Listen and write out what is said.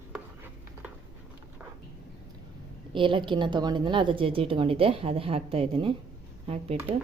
ಏಲಕ್ಕಿನ ತೊಗೊಂಡಿದ್ನಲ್ಲ, ಅದು ಜಜ್ಜಿ ಇಟ್ಕೊಂಡಿದ್ದೆ, ಅದು ಹಾಕ್ತಾಯಿದ್ದೀನಿ. ಹಾಕಿಬಿಟ್ಟು.